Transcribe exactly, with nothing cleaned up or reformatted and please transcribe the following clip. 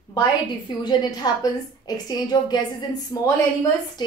By diffusion it happens. Exchange of gases in small animals.